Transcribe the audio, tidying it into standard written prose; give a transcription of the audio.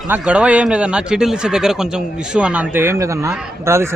నాకు గొడవ ఏం లేదన్నా, చీటీలు తీసే దగ్గర కొంచెం ఇష్యూ అన్న, అంతే ఏం లేదన్నా. డ్రా తీసే.